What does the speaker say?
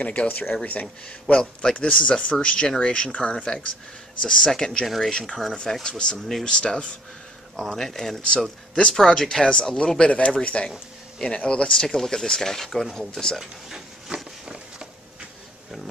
Going to go through everything. Well, like this is a first generation Carnifex. It's a second generation Carnifex with some new stuff on it. And so this project has a little bit of everything in it. Oh, let's take a look at this guy. Go ahead and hold this up.